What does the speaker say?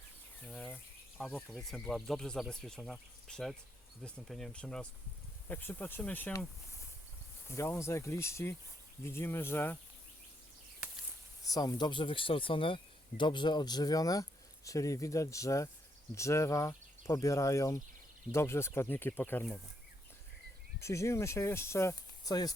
albo powiedzmy była dobrze zabezpieczona przed wystąpieniem przymrozków. Jak przypatrzymy się gałązek, liści, widzimy, że są dobrze wykształcone, dobrze odżywione, czyli widać, że drzewa pobierają dobrze składniki pokarmowe. Przyjrzyjmy się jeszcze, co jest.